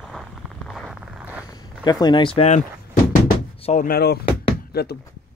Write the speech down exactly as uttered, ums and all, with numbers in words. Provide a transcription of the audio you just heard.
Definitely a nice van. Solid metal. Got the